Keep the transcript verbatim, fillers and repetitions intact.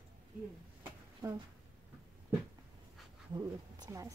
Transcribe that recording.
Yes. Oh. Ooh, that's nice.